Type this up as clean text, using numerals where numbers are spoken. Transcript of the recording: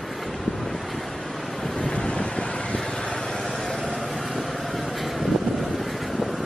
(no speech)